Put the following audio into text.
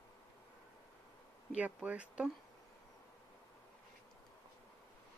Ya puesto.